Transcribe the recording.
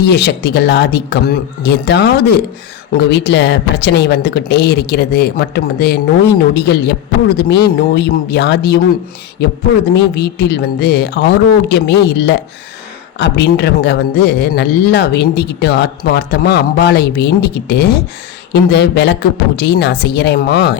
தீய சக்திகள் ஆதிக்கம், ஏதாவது உங்கள் வீட்டில் பிரச்சனை வந்துக்கிட்டே இருக்கிறது, மற்றும் வந்து நோய் நொடிகள், எப்பொழுதுமே நோயும் வியாதியும், எப்பொழுதுமே வீட்டில் வந்து ஆரோக்கியமே இல்லை அப்படின்றவங்க வந்து நல்லா வேண்டிக்கிட்டு ஆத்மார்த்தமாக அம்பாளை வேண்டிக்கிட்டு இந்த விளக்கு பூஜை நான் செய்கிறேம்மா.